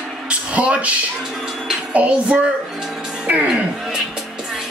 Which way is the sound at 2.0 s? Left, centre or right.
Centre.